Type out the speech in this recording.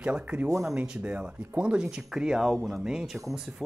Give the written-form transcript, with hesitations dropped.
Que ela criou na mente dela. E quando a gente cria algo na mente, é como se fosse